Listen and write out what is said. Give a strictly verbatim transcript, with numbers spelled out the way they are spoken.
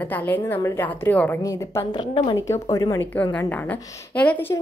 തലേന്ന് നമ്മൾ രാത്രി ഉറങ്ങിയത് പന്ത്രണ്ട് മണിക്കോ ഒരു മണിക്കോ എങ്ങാണ്ടാണ്. ഏകദേശം.